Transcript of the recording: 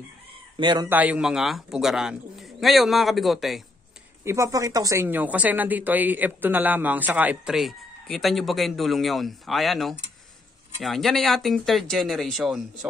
Meron tayong mga pugaran. Ngayon mga kabigote, ipapakita ko sa inyo kasi nandito ay F2 na lamang saka F3. Kita nyo ba yung dulong yon? Ayan, no? Yan ay ating third generation. So